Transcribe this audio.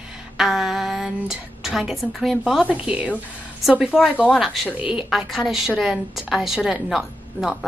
and try and get some Korean barbecue. So before I go on, actually, I kind of shouldn't not.